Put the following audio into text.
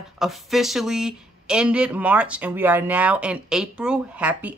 Officially ended March and we are now in April. Happy